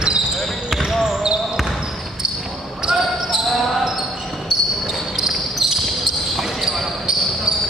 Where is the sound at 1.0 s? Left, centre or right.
Centre.